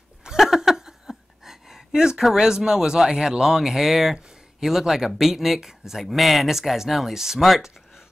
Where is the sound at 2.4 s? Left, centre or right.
Centre.